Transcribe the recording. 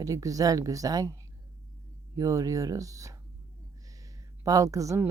Böyle güzel güzel yoğuruyoruz. Bal kızım.